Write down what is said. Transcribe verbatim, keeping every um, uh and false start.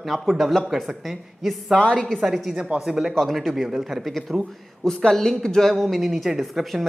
अपने आप को डेवलप कर सकते हैं। ये सारी की सारी चीजें पॉसिबल है cognitive behavioural therapy के थ्रू। उसका लिंक जो है वो मैंने नीचे डिस्क्रिप्शन में।